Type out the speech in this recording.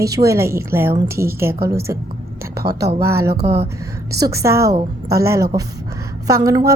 ช่วยอะไรอีกแล้วบางทีแกก็รู้สึกตัดพ้อต่อว่าแล้วก็รู้สึกเศร้า ตอนแรกเราก็ ฟังก็นึกว่า